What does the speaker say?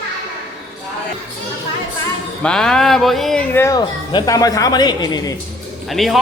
มาโบอิงเร็วเดินตามรอยเท้ามานี่นี่นี่นี่อันนี้ห้อง